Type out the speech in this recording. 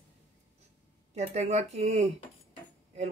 Ya tengo aquí el